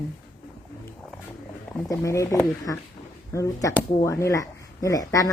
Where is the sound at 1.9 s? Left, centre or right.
Centre.